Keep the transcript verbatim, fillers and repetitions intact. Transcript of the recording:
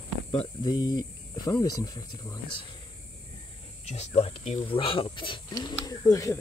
But the fungus infected ones just like erupt. Look at